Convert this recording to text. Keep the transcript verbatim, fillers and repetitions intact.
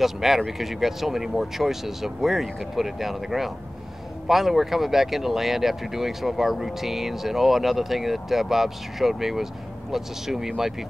Doesn't matter because you've got so many more choices of where you can put it down on the ground. Finally, we're coming back into land after doing some of our routines. And oh, another thing that uh, Bob showed me was, let's assume you might be